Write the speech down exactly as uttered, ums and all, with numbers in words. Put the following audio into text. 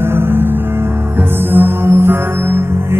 It's okay.